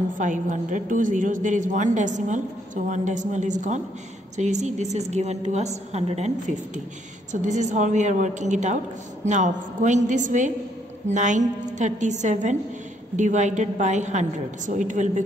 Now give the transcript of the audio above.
500, two zeros, there is one decimal, so one decimal is gone. So you see this is given to us 150. So this is how we are working it out. Now going this way, 937 divided by 100, so it will